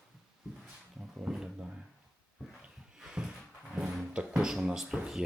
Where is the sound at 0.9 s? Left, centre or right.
Right.